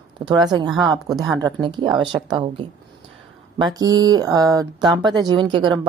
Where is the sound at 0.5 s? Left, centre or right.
Centre.